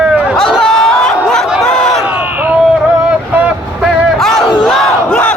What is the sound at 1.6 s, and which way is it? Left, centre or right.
Crowd, centre.